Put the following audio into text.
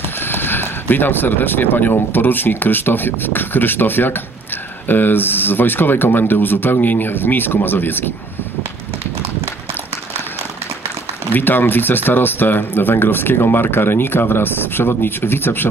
Witam serdecznie panią porucznik Krzysztofiak z Wojskowej Komendy Uzupełnień w Mińsku Mazowieckim. Witam wicestarostę węgrowskiego Marka Renika wraz z wiceprzewodniczącym.